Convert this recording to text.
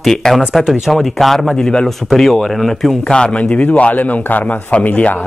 È un aspetto, diciamo, di karma di livello superiore, non è più un karma individuale ma è un karma familiare.